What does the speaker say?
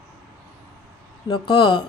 แล้วก็